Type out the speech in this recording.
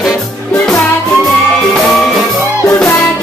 Good rockin' baby. Good rockin'.